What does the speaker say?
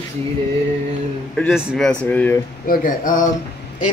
Cheated. I'm just messing with you. Okay.